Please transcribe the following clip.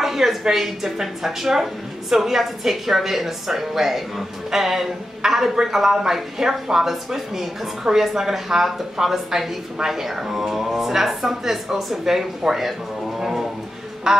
Hair is very different texture, so we have to take care of it in a certain way. And I had to bring a lot of my hair products with me because Korea's not going to have the products I need for my hair. So that's something that's also very important.